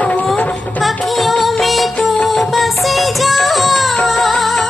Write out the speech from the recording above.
अखियों में तू बस जा।